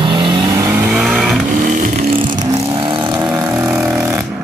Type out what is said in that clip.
(no speech)